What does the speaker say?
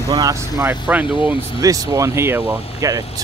I'm going to ask my friend who owns this one here, we'll get a